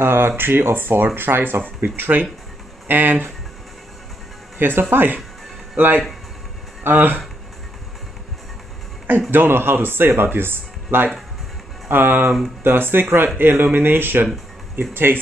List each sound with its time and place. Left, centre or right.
0.0 s speech: right
4.6 s speech: right
9.3 s speech: right